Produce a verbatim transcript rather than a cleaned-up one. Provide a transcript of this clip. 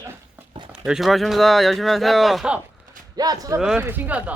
열심히 하십니다. 열심히 하세요. 야, 쳐다보시면 신고한다.